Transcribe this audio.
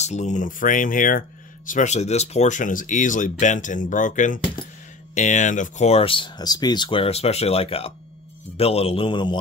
Aluminum frame here, especially this portion is easily bent and broken. And of course, a speed square, especially like a billet aluminum one.